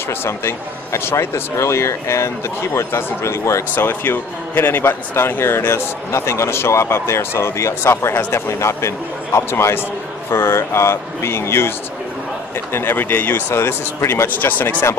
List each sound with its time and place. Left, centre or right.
0.1 s speech: left
3.7 s a man's voice: left
6.1 s a man's voice: left
12.7 s a man's voice: left
13.5 s speech: left
14.2 s speech: left